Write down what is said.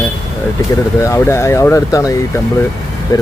Ticket എടുത്തത്. അവിടെ അടുത്താണ് ഈ ടെമ്പിൾ.